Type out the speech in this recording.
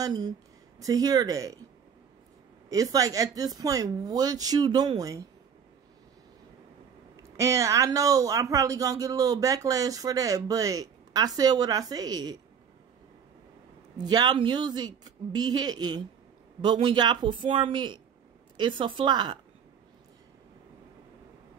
Money to hear that. It's like, at this point, what you doing? And I know I'm probably gonna get a little backlash for that, but I said what I said. Y'all music be hitting, but when y'all perform it, it's a flop.